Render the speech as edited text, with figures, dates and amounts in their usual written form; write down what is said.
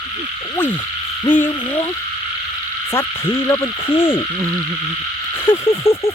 อุ้ย นี่ครับผม ซัดทีแล้วเป็นคู่